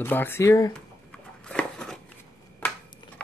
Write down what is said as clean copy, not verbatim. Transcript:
The box here.